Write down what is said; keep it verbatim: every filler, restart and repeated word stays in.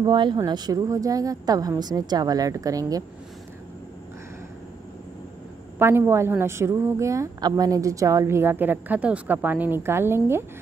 Boil होना शुरू हो जाएगा तब हम इसमें चावल ऐड करेंगे। पानी बॉयल होना शुरू हो गया है। अब मैंने जो चावल भिगा के रखा था उसका पानी निकाल लेंगे।